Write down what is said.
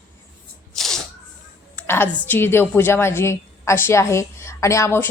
आजची देवपूजा माझी अशी आहे. आणि अमावस्येच्या.